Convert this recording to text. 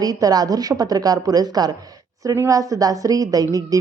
तर आदर्श पत्रकार पुरस्कार श्रीनिवास दासरी, दैनिक.